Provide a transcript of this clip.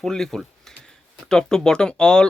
Fully full, top to bottom all.